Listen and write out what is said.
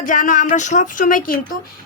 জানো আমরা সব সময় কিন্তু